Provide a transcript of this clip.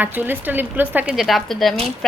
48টা lip gloss থাকে, যেটা আপনাদের আমি।